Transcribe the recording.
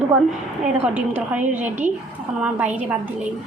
এই দেখো ডিম তরকারি রেডি। এখন আমার বাইরে বাদ দিলেই।